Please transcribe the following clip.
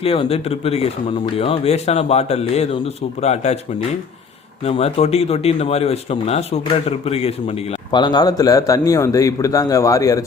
வந்து drip irrigation பண்ண முடியும். வேஸ்ட்டான பாட்டில்லையே இது வந்து சூப்பராக அட்டாச் பண்ணி நம்ம தொட்டிக்கு தொட்டி இந்த மாதிரி வச்சிட்டோம்னா சூப்பராக ட்ரிப் இரிகேஷன் பண்ணிக்கலாம். பழங்காலத்தில் தண்ணியை வந்து இப்படி தாங்க வாரி இறைச்சி.